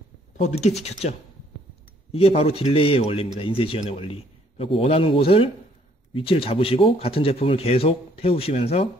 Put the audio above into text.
더 늦게 찍혔죠. 이게 바로 delay의 원리입니다. 인쇄 지연의 원리. 그리고 원하는 곳을 위치를 잡으시고 같은 제품을 계속 태우시면서.